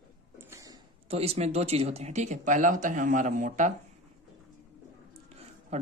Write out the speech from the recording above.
तो इसमें दो चीज होते हैं, ठीक है। पहला होता है हमारा मोटा और